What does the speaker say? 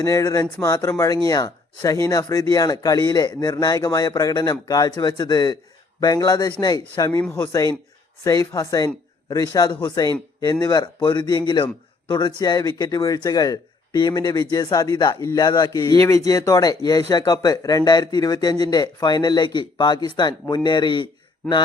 17 runs മാത്രം വഴങ്ങിയ ഷഹീൻ അഫ്രീദിയാണ് കളിയിലെ നിർണായകമായ പ്രകടനം കാഴ്ചവെച്ചത്. ബംഗ്ലാദേശിനായി ഷമീം ഹുസൈൻ, സെയ്ഫ് ഹസൻ, റിഷാദ് ഹുസൈൻ എന്നിവർ പൊരുതിയെങ്കിലും തുടർച്ചയായ വിക്കറ്റ് വീഴ്ചകൾ ടീമിന്റെ വിജയസാധ്യത ഇല്ലാതാക്കി. ഈ വിജയത്തോടെ ഏഷ്യ കപ്പ് 2025-ന്റെ ഫൈനലിലേക്ക് പാകിസ്ഥാൻ മുന്നേറി.